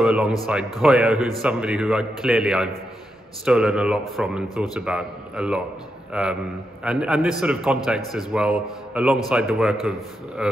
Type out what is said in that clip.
Alongside Goya, who's somebody who clearly I've stolen a lot from and thought about a lot. And this sort of context as well, alongside the work of